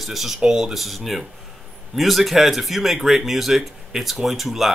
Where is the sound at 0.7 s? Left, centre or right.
Centre.